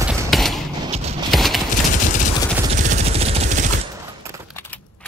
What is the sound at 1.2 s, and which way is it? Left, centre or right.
Clip-clop, centre.